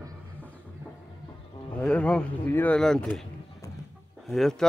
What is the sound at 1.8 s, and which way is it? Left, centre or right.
Speech, centre.